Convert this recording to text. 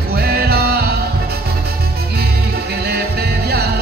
Fuera y que le pedía.